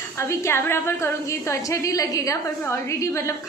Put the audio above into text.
अभी कैमरा पर करूँगी तो अच्छा नहीं लगेगा, पर मैं ऑलरेडी मतलब।